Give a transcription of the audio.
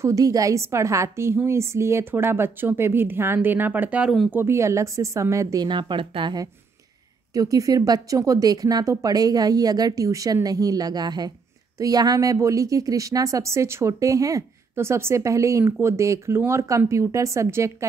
खुद ही गाइस पढ़ाती हूँ, इसलिए थोड़ा बच्चों पे भी ध्यान देना पड़ता है और उनको भी अलग से समय देना पड़ता है, क्योंकि फिर बच्चों को देखना तो पड़ेगा ही अगर ट्यूशन नहीं लगा है। तो यहाँ मैं बोली कि कृष्णा सबसे छोटे हैं तो सबसे पहले इनको देख लूँ, और कंप्यूटर सब्जेक्ट का।